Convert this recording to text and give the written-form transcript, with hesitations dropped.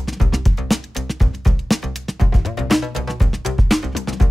(no speech)